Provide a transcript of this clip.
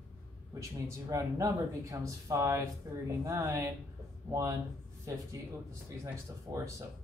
Which means your rounded number becomes 539, 150. Oh, this 3 is next to 4, so.